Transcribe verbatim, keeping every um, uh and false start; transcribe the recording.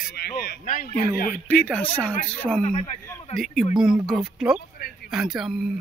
You know, a bit and sounds from the Ibom Golf Club, and um.